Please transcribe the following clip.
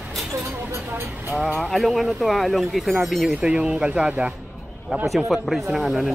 Along ano to ha, along Quezon Avenue, ito yung kalsada. Tapos yung footbridge ng ano.